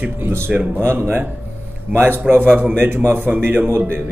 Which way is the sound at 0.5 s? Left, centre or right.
Right.